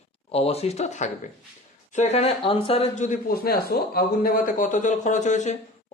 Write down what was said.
অবশিষ্ট থাকবে। তো এখানে আনসারের যদি প্রশ্নে আসো, আগুন নেভাতে কত জল খরচ হয়েছে?